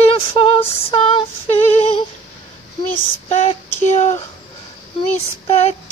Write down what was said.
For something. Mi specchio, mi specchio.